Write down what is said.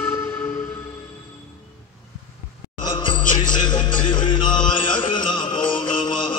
Shri Siddhivinayak Namo Namah.